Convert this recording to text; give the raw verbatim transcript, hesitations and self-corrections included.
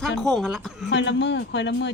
ทางโค้งหั่นละ คอยละมือคอยละมือ.